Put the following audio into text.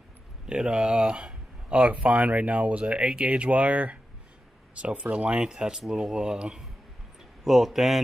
All I could find right now was an 8 gauge wire. So for the length, that's a little thin.